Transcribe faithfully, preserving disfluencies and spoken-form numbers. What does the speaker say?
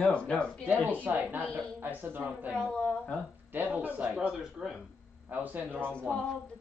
No, no. Devil's Sight, not I said the wrong thing. Huh? Devil's Sight. Brothers Grimm. I was saying the wrong one.